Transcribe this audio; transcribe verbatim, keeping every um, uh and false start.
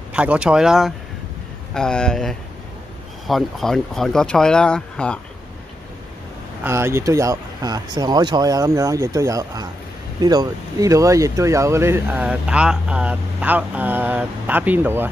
泰國菜啦，誒韓韓韓國菜啦嚇，啊亦都有啊，上海菜啊咁樣亦都有啊。呢度呢度咧亦都有嗰啲誒打誒打誒打邊爐啊。